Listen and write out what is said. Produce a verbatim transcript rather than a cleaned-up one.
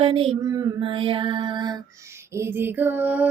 నిమ్మయ. ఇదిగో.